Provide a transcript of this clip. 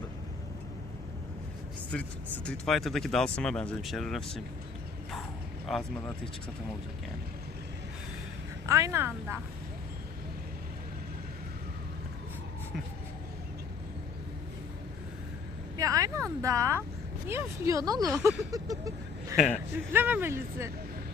Street Fighter'daki Dhalsim'e benzedim. Şerefsizim. Ağzımdan ateş çıksa tam olacak yani. Aynı anda. Ya aynı anda. Niye üflüyorsun oğlum? Üflememelisin.